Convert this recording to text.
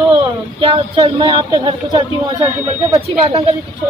तो क्या चल मैं आपके घर को चलती हूँ, चलती बोल के बच्ची बातें करी।